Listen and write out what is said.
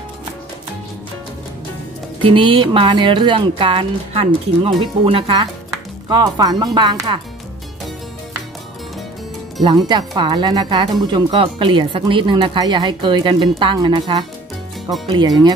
ทีนี้มาในเรื่องการหั่นขิงของพี่ปูนะคะ ก็ฝานบางๆค่ะ หลังจากฝานแล้วนะคะท่านผู้ชมก็เกลี่ยสักนิดนึงนะคะอย่าให้เกยกันเป็นตั้งนะคะ ก็เกลี่ยอย่างเงี้ย